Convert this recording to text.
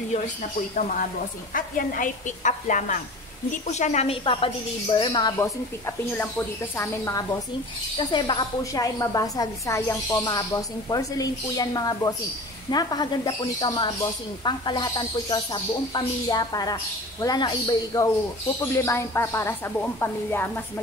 Yours na po ito, mga bossing. At yan ay pick up lamang. Hindi po siya namin ipapadeliver, mga bossing. Pick upin nyo lang po dito sa amin, mga bossing. Kasi baka po siya ay mabasag. Sayang po, mga bossing. Porcelain po yan, mga bossing. Napakaganda po nito, mga bossing. Pangkalahatan po ito sa buong pamilya para wala nang iba ikaw puproblemahin pa para sa buong pamilya. Mas